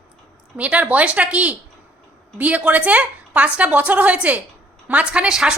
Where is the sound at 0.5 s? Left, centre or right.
Right.